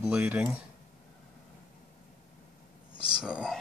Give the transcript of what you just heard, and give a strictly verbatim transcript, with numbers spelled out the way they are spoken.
Blading. So.